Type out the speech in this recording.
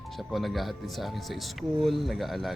Siya po naghahatid sa akin sa school, nag-aalaga.